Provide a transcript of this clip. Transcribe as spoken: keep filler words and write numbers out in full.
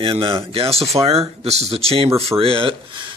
In the gasifier. This is the chamber for it.